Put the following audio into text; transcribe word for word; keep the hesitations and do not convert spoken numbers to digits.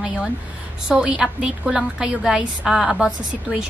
Ngayon. So, i-update ko lang kayo guys uh, about sa situation.